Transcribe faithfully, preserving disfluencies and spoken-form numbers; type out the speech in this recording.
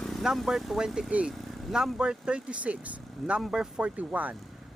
Number twenty-eight, number thirty-six, number forty-one,